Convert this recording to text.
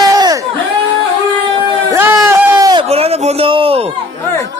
Ye! Bola na bondo.